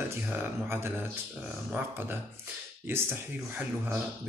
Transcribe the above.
معادلات معقدة يستحيل حلها.